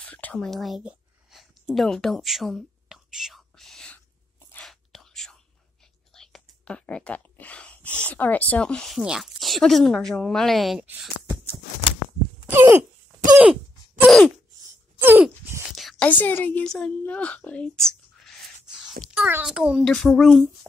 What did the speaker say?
To my leg. No, don't show him. Don't show him. Don't show him. Your leg. Alright, got it. Alright, so, yeah. I guess I'm not showing my leg. I said I guess I'm not. Alright, let's go in a different room.